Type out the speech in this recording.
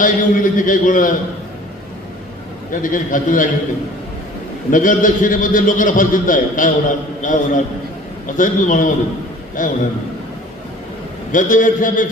काय निवडून येईल ती काही कोणाला त्या ठिकाणी खात्री राहिली नाही. नगर दक्षिणेमध्ये लोकांना फार चिंता आहे, काय होणार, काय होणार, असं आहे तुझ्या मनामध्ये, काय होणार. गतवर्षापेक्षा.